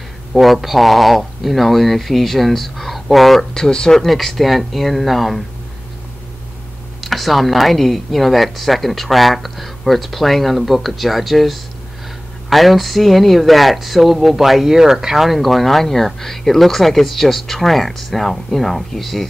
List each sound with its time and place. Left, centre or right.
0.3 s speech: centre
3.5 s speech: centre
7.0 s speech: centre